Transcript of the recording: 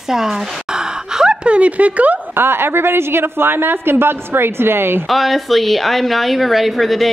Sad. Hi, Pennypickle. Everybody should get a fly mask and bug spray today. Honestly, I'm not even ready for the day.